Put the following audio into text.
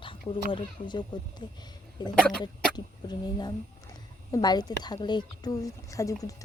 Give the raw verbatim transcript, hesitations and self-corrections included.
ঠাকুর ঘরে পুজো করতে। এরকম একটা টিপ করে নিলাম। বাড়িতে থাকলে একটু সাজুগুজু।